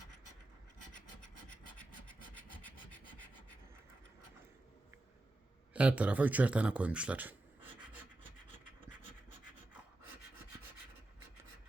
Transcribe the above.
Her tarafa üçer tane koymuşlar.